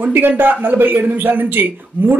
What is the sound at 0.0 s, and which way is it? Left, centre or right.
Speech, right.